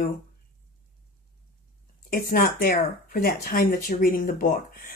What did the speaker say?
It's not there for that time that you're reading the book.